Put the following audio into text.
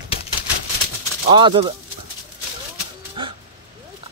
あー、ちょっと。